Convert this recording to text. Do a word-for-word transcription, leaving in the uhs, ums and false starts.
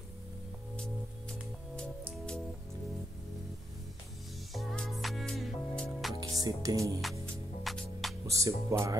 Aqui você tem o seu quarto.